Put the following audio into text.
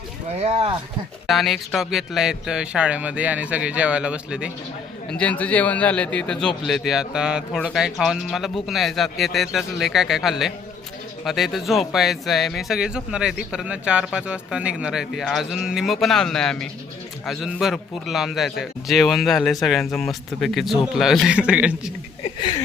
आणि एक स्टॉप घेतला आहे शाळेमध्ये आणि सगळे जेवायला बसले ते. आणि ज्यांचं जेवण झालं ते इथं झोपले ते. आता थोडं काय खाऊन मला भूक नाही जात, येता येताच लय काय काय खाल्लंय. आता इथं झोपायचं आहे. मी सगळे झोपणार आहे ती. परत ना 4-5 वाजता निघणार आहे ती. अजून निमं पण आलं नाही आम्ही, अजून भरपूर लांब जायचं आहे. जेवण झालंय सगळ्यांचं, मस्तपैकी झोप लागली सगळ्यांची.